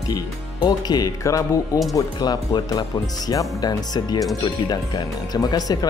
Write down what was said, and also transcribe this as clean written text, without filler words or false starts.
Okey, kerabu umbut kelapa telah pun siap dan sedia untuk dihidangkan. Terima kasih.